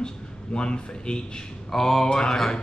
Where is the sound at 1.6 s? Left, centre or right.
Centre.